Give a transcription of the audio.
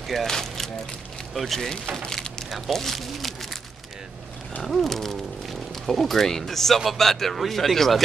Got OJ, apple, and oh, whole grain. There's something about that. What do you think about